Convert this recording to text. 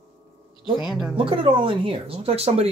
Look at it all in here. It looks like somebody